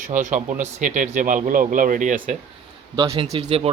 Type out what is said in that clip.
সহ সম্পূর্ণ সেটের যে মালগুলো ওগুলোও রেডি আছে। 10 ইঞ্চির যে।